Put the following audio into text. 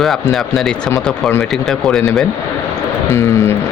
আপনি আপনার ইচ্ছা মতো ফরম্যাটিংটা করে নেবেন।